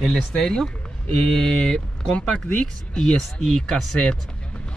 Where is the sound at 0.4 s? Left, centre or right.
Centre.